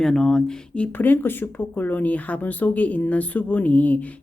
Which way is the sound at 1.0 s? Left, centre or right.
Left.